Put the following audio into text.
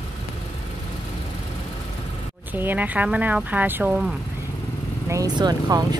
โอเคนะคะมะนาวพาชม ในส่วนของ